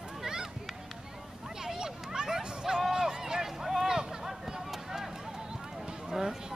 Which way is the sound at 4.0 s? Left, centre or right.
Centre.